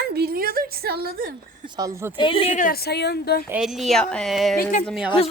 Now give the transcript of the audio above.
Bilmiyordum ki, salladım. Salladı. 50'ye kadar sayıyorum, dön. 50 ya hızlı mı yavaş?